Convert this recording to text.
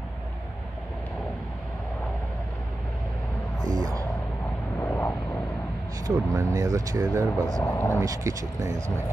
Ja. És tud menni ez a csődör, bazd meg. Nem is kicsit, nézd meg.